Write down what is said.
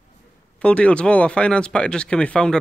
Full details of all our finance packages can be found on